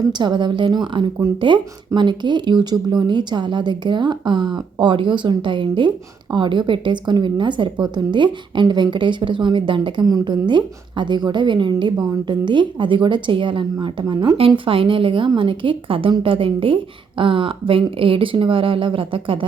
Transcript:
చదవలేను అనుకుంటే మనకి యూట్యూబ్లోని చాలా దగ్గర ఆడియోస్ ఉంటాయండి. ఆడియో పెట్టేసుకొని విన్నా సరిపోతుంది. అండ్ వెంకటేశ్వర స్వామి దండకం ఉంటుంది, అది కూడా వినండి, బాగుంటుంది. అది కూడా చేయాలన్నమాట మనం. అండ్ ఫైనల్గా మనకి కథ ఉంటుందండి, 7 శనివారాల వ్రత కథ.